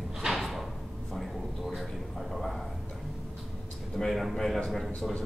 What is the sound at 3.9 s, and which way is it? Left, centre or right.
Speech, centre.